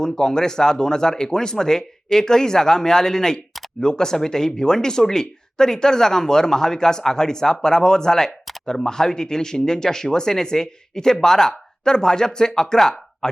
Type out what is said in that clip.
काँग्रेसला 2019मध्ये एकही जागा मिळालेली नाही. लोकसभेतही भिवंडी सोडली तर इतर जागांवर महाविकास आघाडीचा पराभवच झालाय. तर महायुतीतील शिंदेच्या शिवसेनेचे इथे 12 तर भाजपचे 11.